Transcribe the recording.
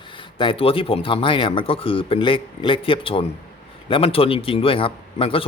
แต่ตัวที่ผมทำให้เนี่ยมันก็คือเป็นเลขเทียบชน แล้วมันชนจริง ๆ ด้วยครับ มันก็ช